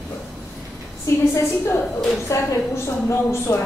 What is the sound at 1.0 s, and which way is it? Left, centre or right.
A woman's voice, left.